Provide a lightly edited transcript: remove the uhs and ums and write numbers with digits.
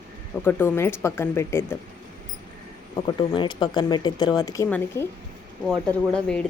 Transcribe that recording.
ఒక 2 మినిట్స్ పక్కన పెట్టేద్దాం. ఒక 2 మినిట్స్ పక్కన పెట్టిన తర్వాతకి మనకి వాటర్ కూడా వేడి.